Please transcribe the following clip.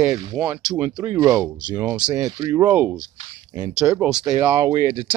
Had 1, 2, and 3 rows. You know what I'm saying? 3 rows. And Turbo stayed all the way at the top.